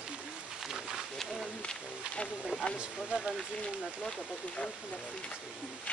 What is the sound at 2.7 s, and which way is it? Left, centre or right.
Speech, centre.